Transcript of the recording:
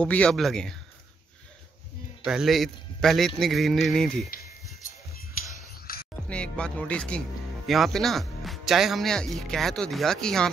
वो भी अब लगे हैं, पहले इतनी ग्रीनरी नहीं थी। आपने एक बात नोटिस की यहाँ पे ना, चाहे हमने ये कह तो दिया कि यहाँ।